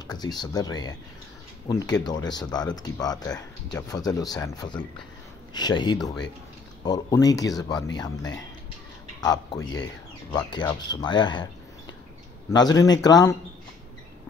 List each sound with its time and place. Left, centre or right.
0.0 s speech: centre
12.5 s speech: centre